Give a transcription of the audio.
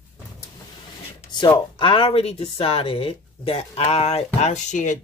So I already decided that I shared.